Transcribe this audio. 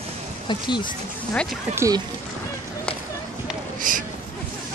Хоккеисты. Понимаете, хоккей.